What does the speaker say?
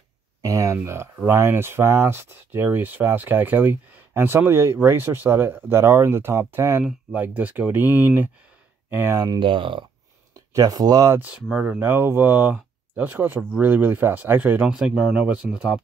And Ryan is fast, Jerry is fast, Cat Kelly. And some of the racers that are in the top 10, like Disco Dean and Jeff Lutz, Murder Nova, those cars are really, really fast. Actually, I don't think Murder Nova's in the top.